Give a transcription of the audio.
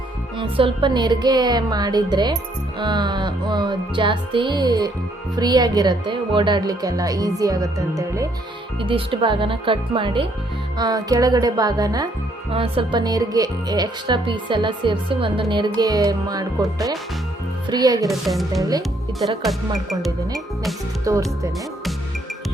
ಸ್ವಲ್ಪ ನೆರಿಗೆ ಮಾಡಿದರೆ ಜಾಸ್ತಿ ಫ್ರೀಯಾಗಿರುತ್ತೆ, ಓಡಾಡಲಿಕ್ಕೆಲ್ಲ ಈಸಿ ಆಗುತ್ತೆ ಅಂತೇಳಿ ಇದಿಷ್ಟು ಭಾಗನ ಕಟ್ ಮಾಡಿ, ಕೆಳಗಡೆ ಭಾಗನ ಸ್ವಲ್ಪ ನೆರಿಗೆ ಎಕ್ಸ್ಟ್ರಾ ಪೀಸೆಲ್ಲ ಸೇರಿಸಿ ಒಂದು ನೆರಿಗೆ ಮಾಡಿಕೊಟ್ರೆ ಫ್ರೀಯಾಗಿರುತ್ತೆ ಅಂತೇಳಿ ಈ ಥರ ಕಟ್ ಮಾಡ್ಕೊಂಡಿದ್ದೀನಿ. ನೆಕ್ಸ್ಟ್ ತೋರಿಸ್ತೇನೆ.